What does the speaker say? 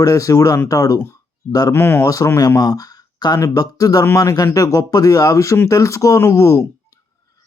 శివుడు అంటాడు, ధర్మం అవసరం యమా, కానీ భక్తి ధర్మానికంటే గొప్పది. ఆ విషయం తెలుసుకో నువ్వు.